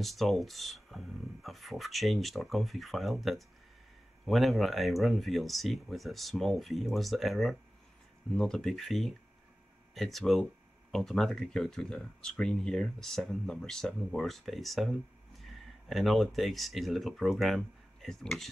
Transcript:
Installed, I've changed our config file that whenever I run VLC with a small v was the error, not a big V, it will automatically go to the screen here, the 7, number 7, workspace 7, and all it takes is a little program which